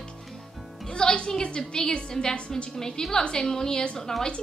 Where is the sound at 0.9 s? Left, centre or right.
Left.